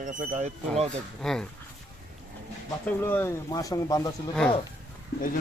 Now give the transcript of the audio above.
গেছে, গায়ের তোলাও দেখবে। হ্যাঁ। বাচ্চাগুলো ওই মার সঙ্গে বান্ধা ছিল তো, এই জন্য।